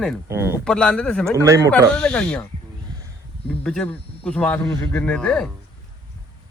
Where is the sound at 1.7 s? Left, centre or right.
Centre.